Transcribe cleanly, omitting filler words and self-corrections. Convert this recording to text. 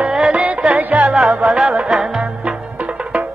Ləli təşələ badal xənən.